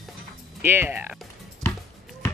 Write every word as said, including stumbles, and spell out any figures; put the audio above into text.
Yeah.